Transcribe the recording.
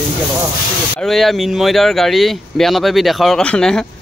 আৰু এয়া মৃন্ময়দাৰ গাড়ী, বেয়া নাপাবি দেখাৰ কাৰণে।